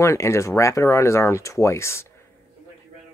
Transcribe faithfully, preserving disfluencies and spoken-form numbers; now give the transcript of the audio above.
One and just wrap it around his arm twice.